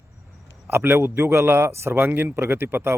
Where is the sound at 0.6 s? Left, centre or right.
Right.